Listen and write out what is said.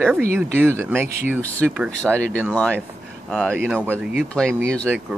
Whatever you do that makes you super excited in life, you know, whether you play music or